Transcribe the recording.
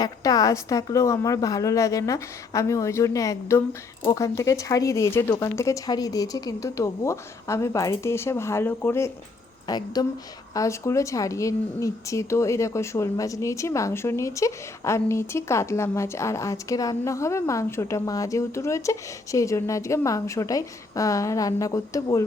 একটা আঁশ থাকলেও আমার ভালো লাগে না। আমি ওই জন্য একদম ওখান থেকে ছাড়িয়ে দিয়েছি, দোকান থেকে ছাড়িয়ে দিয়েছি, কিন্তু তবুও আমি বাড়িতে এসে ভালো করে একদম আঁশগুলো ছাড়িয়ে নিচ্ছি। তো এই দেখো শোল মাছ নিয়েছি, মাংস নিয়েছি, আর নিয়েছি কাতলা মাছ। আর আজকে রান্না হবে মাংসটা, মা যেহেতু রয়েছে সেই জন্য আজকে মাংসটাই রান্না করতে বলবো।